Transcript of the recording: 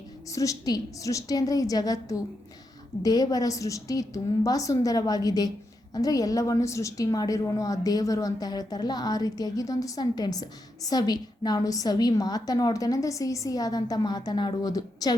ಸೃಷ್ಟಿ, ಸೃಷ್ಟಿ ಅಂದರೆ ಈ ಜಗತ್ತು. ದೇವರ ಸೃಷ್ಟಿ ತುಂಬ ಸುಂದರವಾಗಿದೆ. ಅಂದರೆ ಎಲ್ಲವನ್ನು ಸೃಷ್ಟಿ ಮಾಡಿರುವನು ಆ ದೇವರು ಅಂತ ಹೇಳ್ತಾರಲ್ಲ, ಆ ರೀತಿಯಾಗಿ ಇದೊಂದು ಸೆಂಟೆನ್ಸ್. ಸವಿ, ನಾನು ಸವಿ ಮಾತನಾಡ್ತೇನೆ ಅಂದರೆ ಸಿಹಿ ಸಿಹಿಯಾದಂಥ ಮಾತನಾಡುವುದು.